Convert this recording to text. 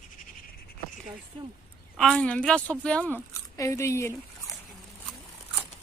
Biraz istiyor musun? Aynen, biraz toplayalım mı? Evde yiyelim.